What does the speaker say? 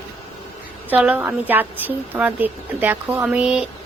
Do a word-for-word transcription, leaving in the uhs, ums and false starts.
চলো আমি যাচ্ছি, তোমরা দেখো আমি।